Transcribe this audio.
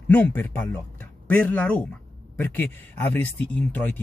Non per Pallotta, per la Roma, perché avresti introiti.